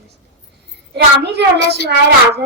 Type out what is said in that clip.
राणी जेवल्याशिवाय राजा.